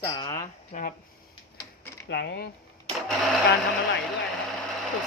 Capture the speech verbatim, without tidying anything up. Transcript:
ษานะครับ หลัง การทำอะไหล่ด้วยนะครับปรึก